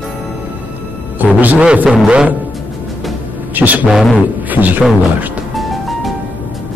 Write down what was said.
O birisi tərəfdən də cismani, fiziki anlayışdır.